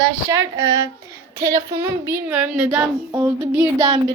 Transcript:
Arkadaşlar, telefonum bilmiyorum neden oldu birdenbire.